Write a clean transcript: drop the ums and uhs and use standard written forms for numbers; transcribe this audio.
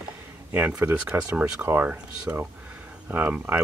and for this customer's car. So I